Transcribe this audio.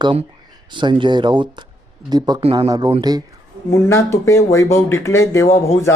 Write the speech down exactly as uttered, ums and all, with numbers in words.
Nikam, Sanjay Raut, Deepak Nana Londhe, Munna Tupe, Vaibhav Dhikle, Devabhau.